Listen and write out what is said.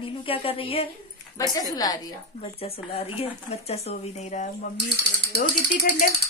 नीलू क्या कर रही है? बच्चा सुला रही है। बच्चा सुला रही है, बच्चा सो भी नहीं रहा है। मम्मी तो कितनी ठंड है।